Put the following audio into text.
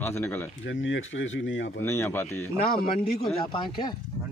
कहाँ से निकले? जननी एक्सप्रेस भी नहीं आ पाती है ना, मंडी को जा पाए क्या?